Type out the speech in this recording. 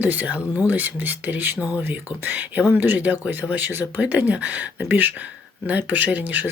Досягнули 70-річного віку. Я вам дуже дякую за ваші запитання. Найпоширеніше.